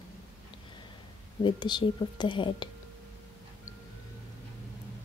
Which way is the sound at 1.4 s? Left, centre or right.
Centre.